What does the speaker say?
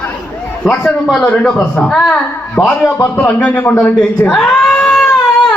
1,00,000 రూపాయల రెండో ప్రశ్న. భార్య భర్తలు అన్యోన్యంగా ఉండాలంటే ఏం చేయాలి?